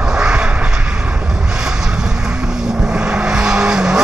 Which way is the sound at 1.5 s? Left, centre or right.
Centre.